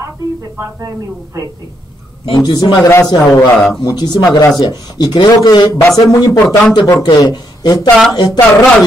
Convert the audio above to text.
Gratis de parte de mi bufete. Muchísimas gracias, abogada. Muchísimas gracias. Y creo que va a ser muy importante porque esta radio.